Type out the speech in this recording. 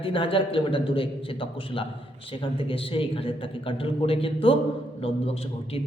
3000 kilometre দূরে সে তক্ষশিলা, সেখান থেকে এসে এখানে তাকে কন্ট্রোল করে কিন্তু নন্দবংশকে হটিয়ে।